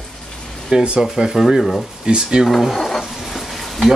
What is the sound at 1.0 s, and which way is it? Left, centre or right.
Speech, centre.